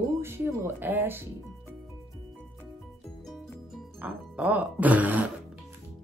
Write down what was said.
Ooh, she a little ashy. I thought.